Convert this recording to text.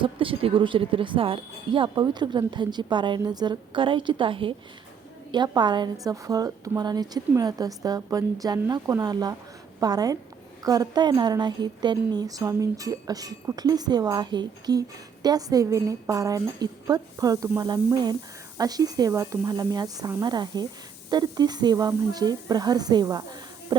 सप्तशती, गुरुचरित्र सार या पवित्र ग्रंथांची पारायण जर करायचीच आहे, या पारायणाचं फळ तुम्हाला निश्चित मिळत असतं. पण ज्यांना कोणाला पारायण करता येणार नाही त्यांनी स्वामींची अशी कुठली सेवा आहे की त्या सेवेने पारायण इतपत फळ तुम्हाला मिळेल, अशी सेवा तुम्हाला मी आज सांगणार आहे. तर ती सेवा म्हणजे प्रहर सेवा.